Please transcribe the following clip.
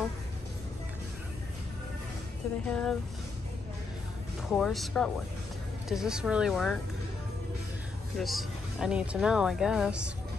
Do they have pore scrub? What? Does this really work? I need to know, I guess.